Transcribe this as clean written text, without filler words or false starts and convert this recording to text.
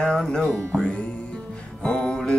No grave. Hold.